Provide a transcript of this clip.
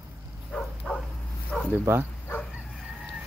'Di ba?